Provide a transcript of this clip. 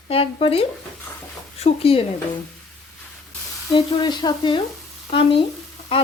একবারই শুকিয়ে নেব। এঁচোড়ের সাথেও আমি।